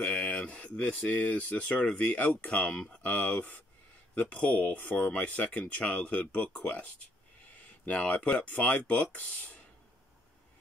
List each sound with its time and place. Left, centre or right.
0.0 s speech: left
7.8 s speech: left